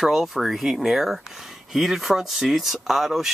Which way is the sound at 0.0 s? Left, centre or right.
Centre.